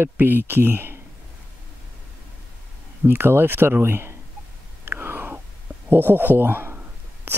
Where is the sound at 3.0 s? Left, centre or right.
Right.